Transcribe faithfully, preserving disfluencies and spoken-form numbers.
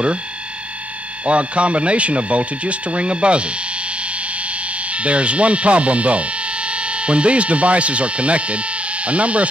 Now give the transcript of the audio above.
Or a combination of voltages to ring a buzzer. There's one problem, though. When these devices are connected, a number of